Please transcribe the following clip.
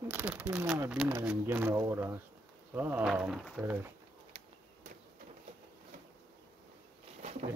Cum să fii mai bine în ghem la ora asta? Doamne ferește.